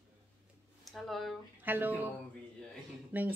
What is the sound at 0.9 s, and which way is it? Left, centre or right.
Speech, centre.